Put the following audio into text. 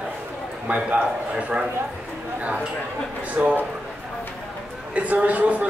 My back, my front. Yeah. So it's a ritual for